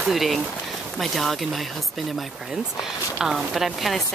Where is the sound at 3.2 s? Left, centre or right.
Centre.